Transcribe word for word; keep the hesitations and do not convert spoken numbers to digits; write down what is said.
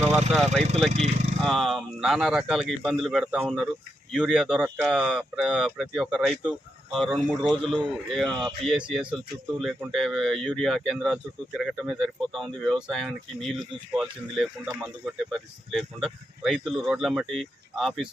తర్వాత రైతులకి ఆ, నానా రకాలుగా ఇబ్బందులు పెడతా ఉన్నారు. యూరియా దొరక్క ప్ర- ప్రతి ఒక్క రైతు ఆ, రెండు మూడు రోజులు పిఎసిఎస్ల చుట్టూ లేకుంటే యూరియా కేంద్రాల చుట్టూ తిరగటమే సరిపోతూ ఉంది. వ్యవసాయానికి నీళ్లు చూసుకోవాల్సింది లేకుండా, మందు కొట్టే పరిస్థితి లేకుండా రైతులు రోడ్లమ్మటి ఆఫీసు.